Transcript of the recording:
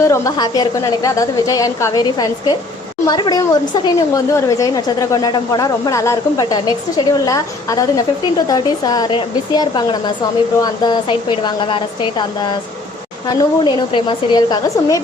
ரொம்ப ஹாப்பியாக இருக்கும்னு நினைக்கிறேன். அதாவது விஜய் அண்ட் காவேரி ஃபேன்ஸ்க்கு. மறுபடியும் ஒரு செகண்ட் இவங்க வந்து ஒரு விஜய் நட்சத்திர கொண்டாட்டம் போனால் ரொம்ப நல்லா இருக்கும். பட் நெக்ஸ்ட் ஷெடியூலில், அதாவது இந்த 15 to 30 பிஸியாக இருப்பாங்க. நம்ம சுவாமி ப்ரோ அந்த சைட் போயிடுவாங்க, வேறு ஸ்டேட், அந்த நுவு நேனு பிரேமா சீரியலுக்காக. ஸோ.